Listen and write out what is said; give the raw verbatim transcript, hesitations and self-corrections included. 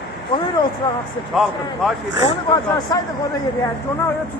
Ona görə oturaq ağsaqqal. Qalxın, xahiş edirəm. Onu bacarsaydıq oraya yeriyərdik. Ona görə.